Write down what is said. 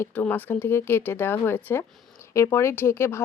একটু মাঝখান থেকে কেটে দেওয়া হয়েছে। এরপরে ঢেকে।